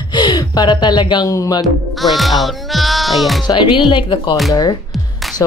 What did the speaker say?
Para talagang mag-workout. Ayan. So, I really like the color.